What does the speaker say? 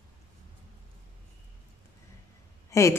Hei.